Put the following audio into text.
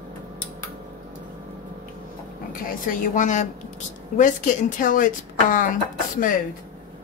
Okay, so you want to whisk it until it's smooth.